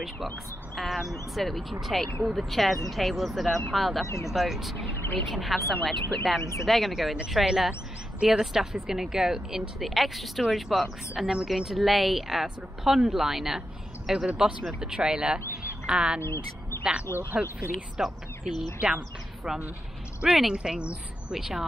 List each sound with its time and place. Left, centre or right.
0.7 s speech: centre
4.0 s speech: left
4.3 s speech: centre
16.2 s speech: left
17.3 s speech: right
17.9 s speech: centre
20.2 s speech: centre